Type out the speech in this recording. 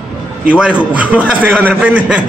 Igual jugaste contra Penguin.